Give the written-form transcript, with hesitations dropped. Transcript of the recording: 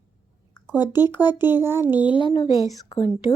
కొద్ది కొద్దిగా నీళ్ళను వేసుకుంటూ.